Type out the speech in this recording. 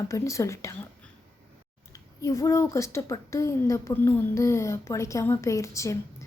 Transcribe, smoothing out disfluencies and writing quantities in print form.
அப்படின்னு சொல்லிட்டாங்க. இவ்வளோ கஷ்டப்பட்டு இந்த பொண்ணு வந்து பொழைக்காம போயிடுச்சே.